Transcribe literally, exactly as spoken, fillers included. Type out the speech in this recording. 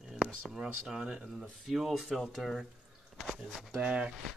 And there's some rust on it. And then the fuel filter is back.